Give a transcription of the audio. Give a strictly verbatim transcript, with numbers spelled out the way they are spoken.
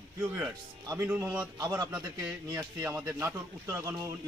প্রিয় ভিউয়ার্স, আমি নূর মোহাম্মদ আবার আপনাদেরকে নিয়ে আসছি আমাদের নাটোর উত্তরা গণভবন।